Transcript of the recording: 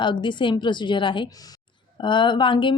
अगदी same procedure आहे. वांगे.